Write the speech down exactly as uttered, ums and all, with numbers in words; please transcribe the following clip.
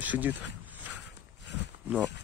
Сидит. Но.